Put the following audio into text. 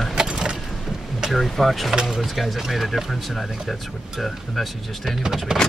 Terry Fox was one of those guys that made a difference, and I think that's what the message is to any of us. We can